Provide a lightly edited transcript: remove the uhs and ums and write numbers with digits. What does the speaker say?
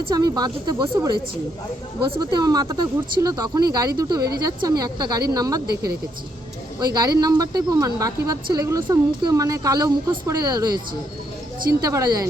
আমি বাঁধতে বসে পড়েছি, বসে পড়তে আমার মাথাটা ঘুরছিল, তখনই গাড়ি দুটো বেরিয়ে যাচ্ছে। আমি একটা গাড়ির নাম্বার দেখে রেখেছি, ওই গাড়ির নাম্বারটাই প্রমাণ। বাকি বাদ ছেলেগুলো সব মুখে মানে কালো মুখোশ পরে রয়েছে, চিনতে পারা যায় না।